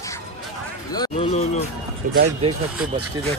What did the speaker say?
लो लो लो। तो गाइस देख सकते हो बच्चे।